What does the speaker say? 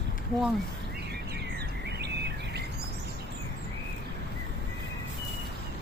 ห่วง